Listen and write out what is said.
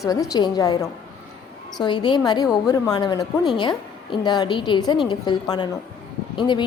வந்து சேஞ்ச் ஆயிரும். ஸோ இதே மாதிரி ஒவ்வொரு மாணவனுக்கும் நீங்கள் இந்த டீட்டெயில்ஸை நீங்கள் ஃபில் பண்ணணும். இந்த.